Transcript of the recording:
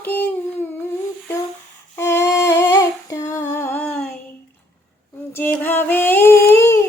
কিন্তু একটাই, যেভাবে।